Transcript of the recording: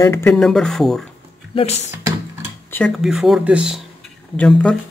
And pin number 4. Let's check before this jumper.